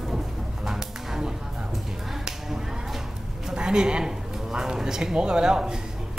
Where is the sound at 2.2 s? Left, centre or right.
Centre.